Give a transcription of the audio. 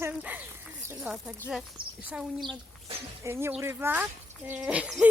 No, także szału nie ma, nie urywa.